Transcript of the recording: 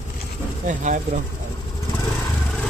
Hi bro.